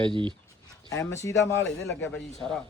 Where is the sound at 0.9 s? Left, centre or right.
Centre.